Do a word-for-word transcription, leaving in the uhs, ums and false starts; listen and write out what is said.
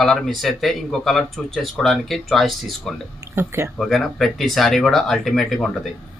Colour miss అయితే ఇంకో colour చూస్ చేసుకోవడానికి చాయిస్ తీసుకోండి. ఓకే. ఓకేనా? ప్రతి శారీ కూడా అల్టిమేట్గా ఉంటుంది.